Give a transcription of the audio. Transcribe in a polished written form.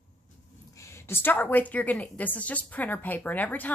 To start with, this is just printer paper, and every time